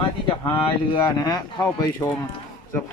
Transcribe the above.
ารถที่จะพายเรือนะฮะเข้าไปชมสะ